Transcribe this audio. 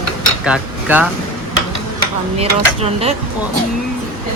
കക്ക, പന്നി റോസ്റ്റ് ഉണ്ട്.